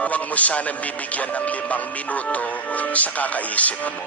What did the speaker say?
Huwag mo sanang bibigyan ng 5 minuto sa kakaisip mo.